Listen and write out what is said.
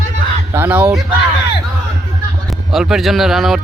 Run out, অল্পের জন্য run out.